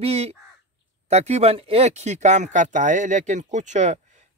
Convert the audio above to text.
भी तकरीबन एक ही काम करता है, लेकिन कुछ।